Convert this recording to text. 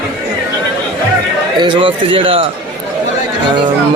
اس وقت جیہڑا۔